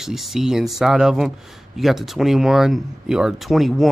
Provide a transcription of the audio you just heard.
See inside of them. You got the 21 or 21.